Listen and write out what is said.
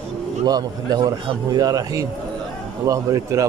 اللهم اغفر له وارحمه يا رحيم. اللهم بارك.